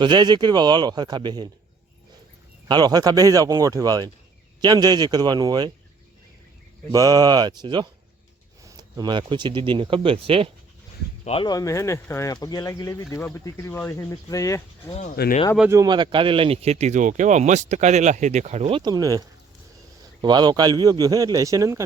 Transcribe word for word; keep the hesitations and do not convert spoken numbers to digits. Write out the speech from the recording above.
તો જય જય કરવા હાલો, હરખા બેહીને. હાલો, હરખા બેસી જાઓ પંગોઠી વાળીને. કેમ જય જય કરવાનું હોય? બસ જો, અમારા ખુશી દીદીને ખબર છે. તો હાલો, અમે હે ને અહીંયા પગે લાગી લેવી, દીવાબત્તી કરી વાળી છે મિત્ર એ. અને આ બાજુ અમારા કારેલાની ખેતી જુઓ, કેવા મસ્ત કારેલા છે, દેખાડો હો તમને. વારો કાલ વિયો ગયો છે એટલે હશે ને.